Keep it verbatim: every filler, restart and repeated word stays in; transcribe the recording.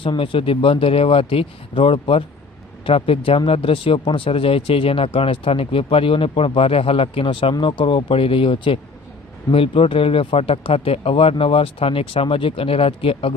સમય સુધી બંધ રહેવાથી રોડ પર ટ્રાફિક જામના દ્રશ્યો પણ સર્જાય છે, જેના કારણે સ્થાનિક વેપારીઓને પણ ભારે હાલાકીનો સામનો કરવો પડી રહ્યો છે. મિલપ્લોટ રેલવે ફાટક ખાતે અવારનવાર સ્થાનિક સામાજિક અને રાજકીય.